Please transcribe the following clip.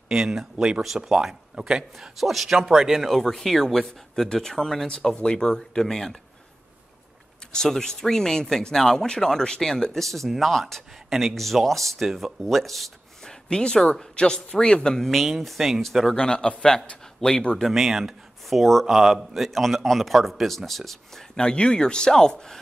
in labor supply. Okay, so let's jump right in over here with the determinants of labor demand. So there's three main things. Now, I want you to understand that this is not an exhaustive list. These are just three of the main things that are going to affect labor demand on the part of businesses. Now, you yourself